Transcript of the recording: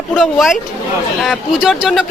পুরো হোয়াইট, পুজোর জন্য।